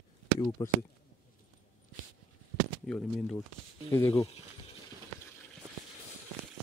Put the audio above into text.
ये ऊपर से ये वाली मेन रोड, ये देखो।